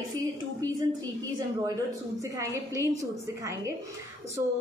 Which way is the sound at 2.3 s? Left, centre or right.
Centre.